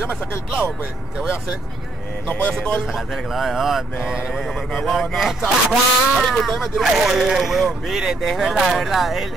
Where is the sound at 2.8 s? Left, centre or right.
Centre.